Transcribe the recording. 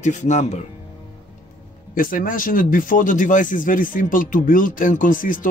Number. As I mentioned before, the device is very simple to build and consists